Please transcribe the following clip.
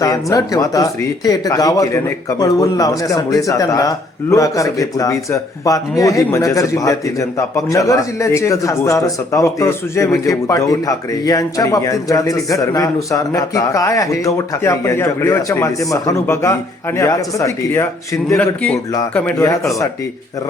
न ठेवता मातोश्री थेट गावातून काही केल्याने कमी पळवून होत नसल्यामुळेच आता लावण्यासाठीच त्यांना पुढाकार घेतला. लोकसभेपूर्वीच बातमी आहे मोदी म्हणजेच नगर जिल्ह्यातील. भारतीय जनता पक्षाला नगर जिल्ह्याचे खासदार एकच गोष्ट सतावते, डॉक्टर सुजय ते म्हणजे विखे पाटील उद्धव ठाकरे आणि यांच्या बाबतीत यांच्याच घडलेली घटना नक्की सर्वेनुसार आता काय आहे ते उद्धव ठाकरे आपण या व्हिडिओच्या यांच्याकडे असलेली माध्यमातून बघा आणि आपल्या याचसाठी प्रतिक्रिया शिंदे गट नक्की फोडला, कमेंटद्वारे कळवा. याचसाठी.